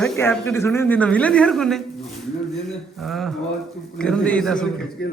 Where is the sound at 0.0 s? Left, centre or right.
Centre.